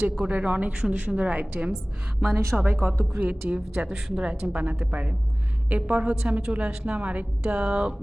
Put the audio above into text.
ডেকোরের অনেক সুন্দর সুন্দর আইটেমস, মানে সবাই কত ক্রিয়েটিভ যে এত সুন্দর আইটেম বানাতে পারে। এরপর হচ্ছে আমি চলে আসলাম আরেকটা।